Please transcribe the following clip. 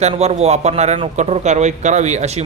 व वापरणाऱ्यांवर कठोर कारवाई करावी अशी.